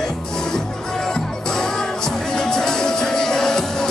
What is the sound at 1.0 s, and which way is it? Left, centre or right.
Music, centre.